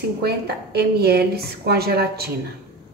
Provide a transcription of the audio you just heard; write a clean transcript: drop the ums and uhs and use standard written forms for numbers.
50 ml com a gelatina.